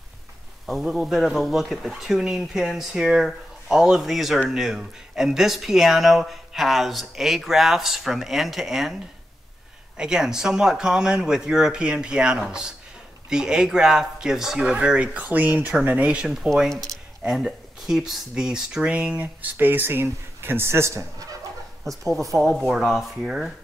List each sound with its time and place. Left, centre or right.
0.7 s speech: centre
9.9 s speech: centre
16.6 s speech: centre
17.2 s speech: centre; by 21.3 s right
21.8 s speech: centre